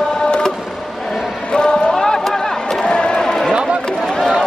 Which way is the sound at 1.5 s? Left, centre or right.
Left.